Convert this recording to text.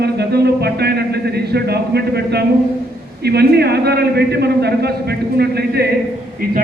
గతంలో పట్టా అయినట్లయితే register document పెడతాము. ఇవన్నీ ఆధారాలు పెట్టి మనం దరఖాస్తు పెట్టుకున్నట్లయితే ఈ.